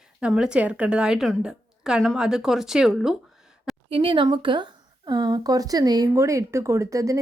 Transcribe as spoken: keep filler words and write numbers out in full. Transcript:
നമ്മൾ ചേർക്കേണ്ടതായിട്ടുണ്ട്, കാരണം അത് കുറച്ചേ ഉള്ളൂ. ഇനി നമുക്ക് കുറച്ച് നെയ്യും കൂടി ഇട്ട് കൊടുത്തതിന്.